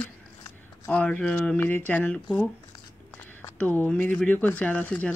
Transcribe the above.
और मेरे चैनल को, तो मेरी वीडियो को ज़्यादा से ज़्यादा।